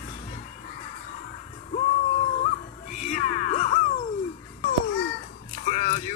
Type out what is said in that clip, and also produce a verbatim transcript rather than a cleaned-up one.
Yeah! Well, you.